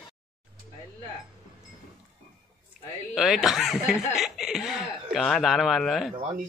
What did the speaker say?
ओए कहाँ धार मार रहा है?